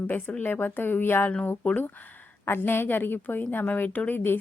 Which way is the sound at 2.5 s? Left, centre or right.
Left.